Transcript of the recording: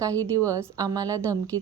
काही दिवस आम्हाला धमकी.